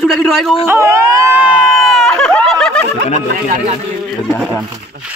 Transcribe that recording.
की ड्राइंग।